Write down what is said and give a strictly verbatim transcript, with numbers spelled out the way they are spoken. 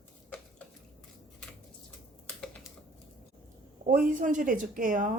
오이 손질해 줄게요.